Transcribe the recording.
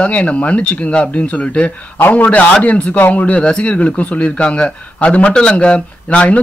என்னை மன்னிச்சுக்குங்க அப்படின்னு சொல்லிட்டு அவங்களுடைய ஆடியன்ஸுக்கும் அவங்களுடைய ரசிகர்களுக்கும் சொல்லியிருக்காங்க. அது மட்டும் இல்லைங்க, நான் இன்னும்